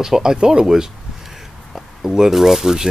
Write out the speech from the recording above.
I thought it was leather uppers.